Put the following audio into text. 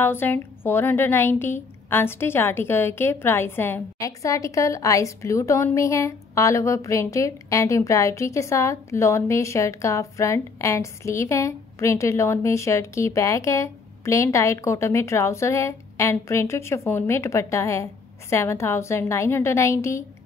490 unstitch article के price हैं। Next article ice blue tone में है, all over printed and embroidery के साथ। लॉन में शर्ट का front end sleeve है, प्रिंटेड लॉन में शर्ट की बैक है, plane diet cotton में ट्राउज़र है and printed chiffon में दुपट्टा है। 7990।